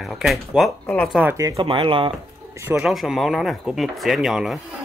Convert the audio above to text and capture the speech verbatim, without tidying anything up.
Ok, well, có lo sao chứ có mãi là xua rau xua máu nó nè, cũng một xẻ nhỏ nữa.